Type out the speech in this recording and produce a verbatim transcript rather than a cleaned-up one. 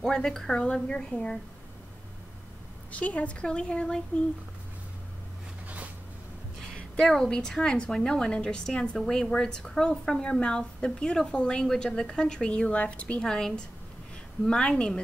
Or the curl of your hair. She has curly hair like me. There will be times when no one understands the way words curl from your mouth, the beautiful language of the country you left behind. My name is.